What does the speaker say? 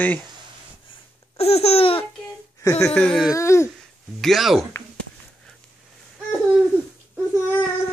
Go.